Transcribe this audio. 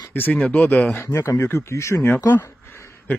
Jisai neduoda niekam jokių kyšių, nieko. Ir